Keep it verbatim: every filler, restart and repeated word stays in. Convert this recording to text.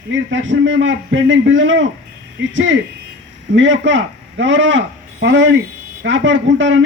మీరు తక్షణమే మా పెండింగ్ బిల్లును ఇచ్చి మీ యొక్క గౌరవ పదవిని కాపాడుకుంటారని.